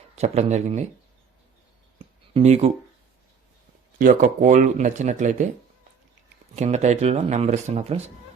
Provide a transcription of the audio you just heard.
చెప్పడం జరిగింది. మీకు ఈ యొక్క కోళ్ళు నచ్చినట్లయితే కింద టైటిల్లో నెంబర్ ఇస్తున్నా ఫ్రెండ్స్.